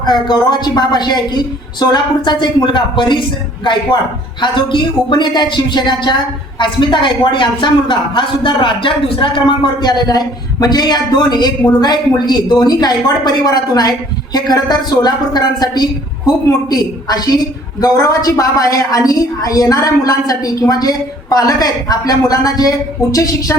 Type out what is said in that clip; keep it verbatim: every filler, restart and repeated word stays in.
अ, गौरवाची बाब अशी आहे की सोलापूरचाच एक मुलगा परीस गायकवाड, हा जो की उपनेता आहेत शिवसेनेच्या अस्मिता गायकवाड यांचा मुलगा, हा सुद्धा राज्यात दुसऱ्या क्रमांकावरती आलेला आहे. म्हणजे या दोन, एक मुलगा एक मुलगी, दोन्ही गायकवाड परिवारातून आहेत. हे खरं तर सोलापूरकरांसाठी खूप मोठी अशी गौरवाची बाब आहे आणि येणाऱ्या मुलांसाठी किंवा जे पालक आहेत, आपल्या मुलांना जे उच्च शिक्षण.